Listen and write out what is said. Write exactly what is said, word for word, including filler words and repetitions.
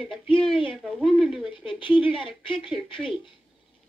The fury of a woman who has been cheated out of tricks or treats.